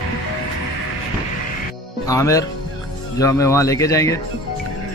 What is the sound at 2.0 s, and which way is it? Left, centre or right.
A man's voice, centre.